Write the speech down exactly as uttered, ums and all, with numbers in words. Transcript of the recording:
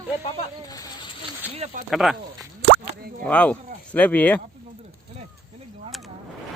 கட்டுறா. வாவ், சிலேபி.